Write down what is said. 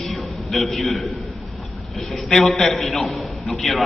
Del Führer. El festejo terminó. No quiero a